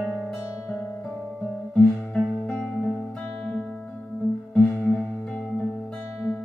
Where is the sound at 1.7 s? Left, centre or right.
Centre.